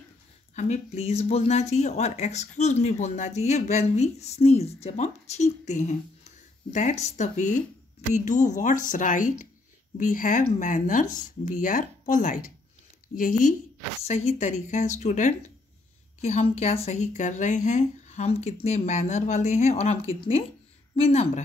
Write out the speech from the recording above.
हमें प्लीज़ बोलना चाहिए और एक्सक्यूज़ मी बोलना चाहिए when we sneeze, जब हम छींकते हैं। That's the way we do what's right, we have manners, we are polite. यही सही तरीका है स्टूडेंट कि हम क्या सही कर रहे हैं, हम कितने मैनर वाले हैं और हम कितने विनम्र।